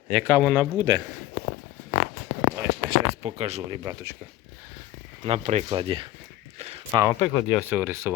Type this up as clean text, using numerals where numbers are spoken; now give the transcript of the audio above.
Яка вона буде? Зараз покажу, ребяточка. На прикладі. А, на прикладі я все рисував.